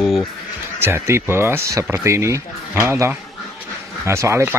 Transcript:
Jati, bos, seperti ini. Nah, soalnya.